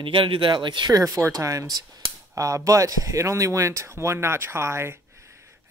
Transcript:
And you got to do that like 3 or 4 times. But it only went one notch high.